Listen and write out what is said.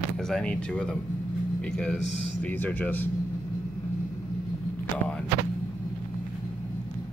Because I need two of them, because these are just gone.